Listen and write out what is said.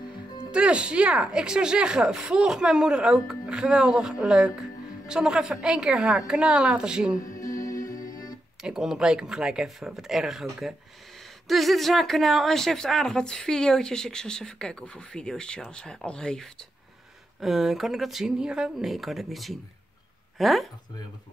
Dus ja, ik zou zeggen, volg mijn moeder ook. Geweldig leuk. Ik zal nog even één keer haar kanaal laten zien. Ik onderbreek hem gelijk even, wat erg ook, hè. Dus dit is haar kanaal en ze heeft aardig wat video's. Ik zal eens even kijken hoeveel video's ze al heeft. Kan ik dat zien hier ook? Nee, kan ik niet zien. Hè? Achterwege de.